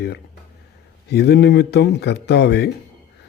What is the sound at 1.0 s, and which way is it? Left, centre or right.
A man's voice, left.